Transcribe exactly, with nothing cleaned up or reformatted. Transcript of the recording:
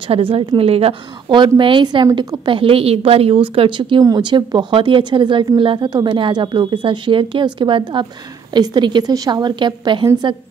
अच्छा रिजल्ट मिलेगा। और मैं इस रेमेडी को पहले एक बार यूज़ कर चुकी हूँ, मुझे बहुत ही अच्छा रिजल्ट मिला था, तो मैंने आज आप लोगों के साथ शेयर किया। उसके बाद आप इस तरीके से शावर कैप पहन सकते।